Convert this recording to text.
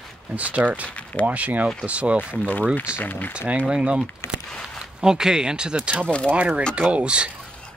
and start washing out the soil from the roots and untangling them. Okay, into the tub of water it goes.